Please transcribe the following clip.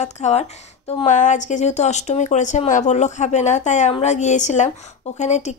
খাওয়ার। তো মা আজকে যেহেতু অষ্টমী করেছে, মা বললো খাবে না, তাই আমরা গিয়েছিলাম ওখানে।